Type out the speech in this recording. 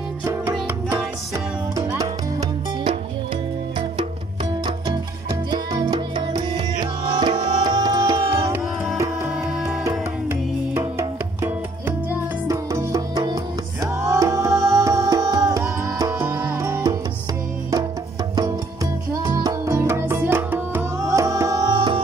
To bring myself back home to you. That will be all I need. In darkness is all I see. Come and rest your